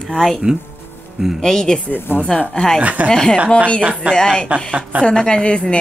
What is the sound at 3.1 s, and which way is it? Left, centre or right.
A woman's voice, centre.